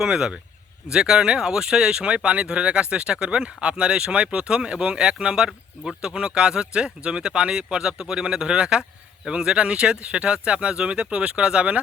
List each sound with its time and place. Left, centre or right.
0.0 s speech: centre